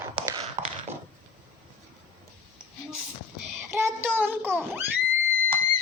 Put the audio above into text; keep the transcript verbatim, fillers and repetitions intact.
Ratunku!